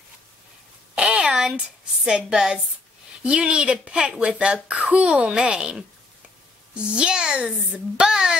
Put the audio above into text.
And, said Buzz, you need a pet with a cool name. Yes, Buzz!